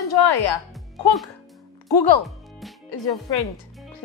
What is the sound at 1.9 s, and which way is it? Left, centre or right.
Speech, left.